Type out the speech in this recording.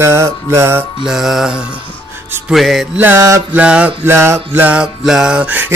Love, love, love. Spread love, love, love, love, love.